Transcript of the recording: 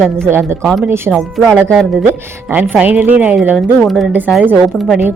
அந்த காம்பினேஷன் அவ்வளோ அழகாக இருந்தது. அண்ட் ஃபைனலி நான் இதில் வந்து 1-2 சாரீஸ் ஓப்பன் பண்ணி.